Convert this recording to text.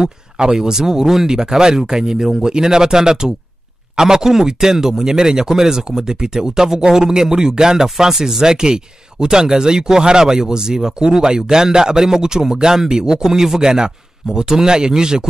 Abayobozi b'u Burundi bakaba barirukanye 46. Amakuru mu bitendo munyemere nyakomereze ku mudepite utavugwaho rumwe muri Uganda, Francis Zaake, utangaza yuko hari abayobozi bakuru ba Uganda barimo gucura umugambi wo kumwivugana. Mu butumwa yanyujije kuri